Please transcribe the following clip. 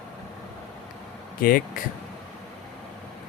Cake.